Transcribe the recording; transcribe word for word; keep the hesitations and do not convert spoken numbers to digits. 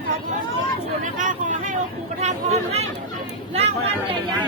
ขอพรองค์ปู่นะคะ ขอให้องค์ปู่ประทานพรให้ รางวัลใหญ่ๆ